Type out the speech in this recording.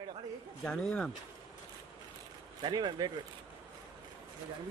Janhvi ma'am. Janhvi ma'am, wait wait.